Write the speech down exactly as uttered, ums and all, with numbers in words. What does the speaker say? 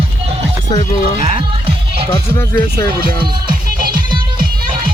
చేస్తే అయిపోగా. ఖర్చున చేస్తే అయిపో డ్యాన్స్.